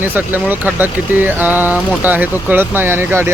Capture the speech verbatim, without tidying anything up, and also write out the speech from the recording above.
साठल्यामुळं खड्डा किती अं, मोठा आहे तो कळत नाही आणि गाडी.